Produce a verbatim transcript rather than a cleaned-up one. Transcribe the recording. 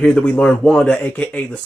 Here that we learn Wanda, aka the